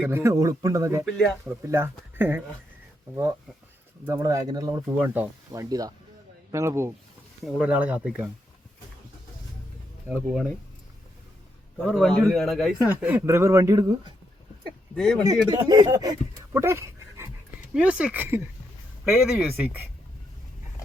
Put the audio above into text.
ഉളുപ്പുണ്ടെന്നൊക്കെ. ഉളുപ്പില്ല. അപ്പോൾ ഇത് നമ്മുടെ വാഗനറിൽ നമ്മൾ പോവാണ് കേട്ടോ. വണ്ടി ഇതാ, ഞങ്ങൾ പോവും. ഞങ്ങളൊരാളെ കാത്തിക്കാണ്. ഞങ്ങൾ പോവാണ്. ഡ്രൈവർ വണ്ടി എടുക്കൂ. ഡ്രൈവർ വണ്ടി എടുക്കൂ. വണ്ടി എടുത്തു. പോട്ടെ. Music, play the music.